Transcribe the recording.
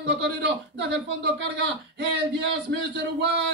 Torero, desde el fondo carga el 10 Mr. Way.